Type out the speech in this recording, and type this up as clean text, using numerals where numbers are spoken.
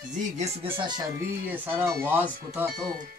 زی گس گسا شری ءِ سرا واز کتا تو۔